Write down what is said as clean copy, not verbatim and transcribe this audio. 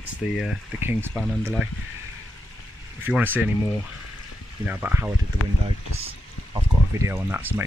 It's the Kingspan underlay. If you want to see any more, you know, about how I did the window, just I've got a video on that, so make